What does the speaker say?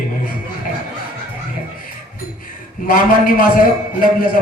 मामांनी माझं लग्न.